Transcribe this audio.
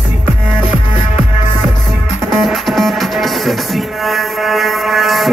Sexy. Sexy.